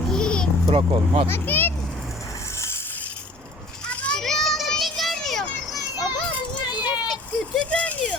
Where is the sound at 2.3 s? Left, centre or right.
Left.